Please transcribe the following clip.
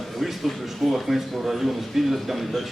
Виступи в школах Менського району з підлітками та